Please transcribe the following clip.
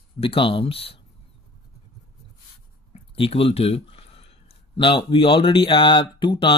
becomes equal to, now we already have 2